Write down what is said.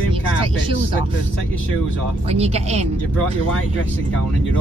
You take your shoes off. Take your shoes off. When you get in. You brought your white dressing gown and your